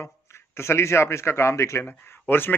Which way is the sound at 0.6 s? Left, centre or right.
Left.